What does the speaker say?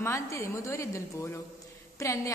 Amante dei motori e del volo. Prende